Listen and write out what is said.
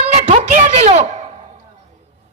ঢুকিয়ে দিল।